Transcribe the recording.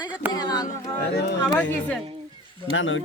আবার কি? না না।